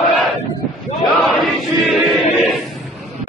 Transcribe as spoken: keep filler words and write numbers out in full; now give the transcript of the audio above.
Ya hiçbirimiz.